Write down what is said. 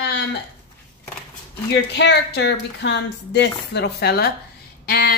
Your character becomes this little fella, and